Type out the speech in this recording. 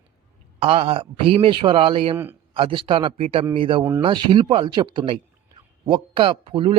ఆ భీమేశ్వర ఆలయం అధిష్టాన పీఠం మీద ఉన్న శిల్పాలు చెప్తున్నాయి. ఒక్క పులులే.